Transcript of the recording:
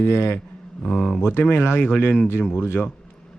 이제 뭐 때문에 lock이 걸렸는지는 모르죠.